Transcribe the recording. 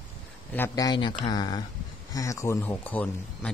รับได้นะคะ5 คน 6 คนมา